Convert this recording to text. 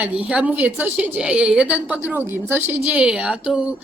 Ja mówię, co się dzieje, jeden po drugim, co się dzieje, a tu.